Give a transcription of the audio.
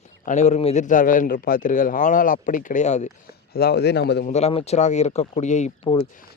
அனைவரும் எதிர்த்தார்கள் என்று பார்த்தீர்கள். ஆனால் அப்படி கிடையாது. அதாவது நமது முதலமைச்சராக இருக்கக்கூடிய இப்பொழுது.